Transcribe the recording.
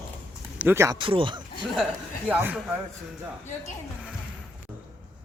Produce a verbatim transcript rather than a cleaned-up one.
이렇게 앞으로 와. 이게 앞으로 가요, 지 혼자. 열 개 했는데.